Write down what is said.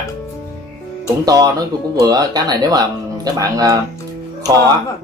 Cũng to, nó cũng vừa. Cá này nếu mà các bạn kho á.